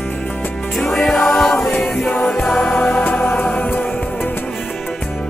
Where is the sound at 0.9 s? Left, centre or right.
Centre.